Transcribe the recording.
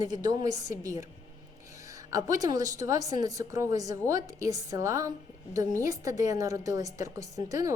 Невідомий Сибір. А потім влаштувався на цукровий завод із села до міста, де я народилась, Старокостянтинова.